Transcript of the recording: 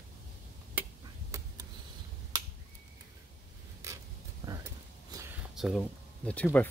All right, so the 2x4